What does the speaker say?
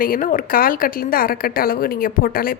ஒரு கால் கட்டுலேருந்து அரை கட்டு அளவு நீங்கள் போட்டாலே.